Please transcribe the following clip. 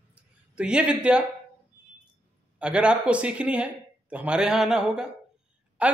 तो ये विद्या अगर आपको सीखनी है तो हमारे यहाँ आना होगा।